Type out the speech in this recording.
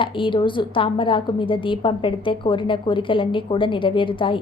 ఈరోజు తామరాకు మీద దీపం పెడితే కోరిన కోరికలన్నీ కూడా నెరవేరుతాయి.